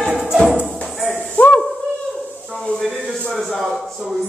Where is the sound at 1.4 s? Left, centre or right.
Left.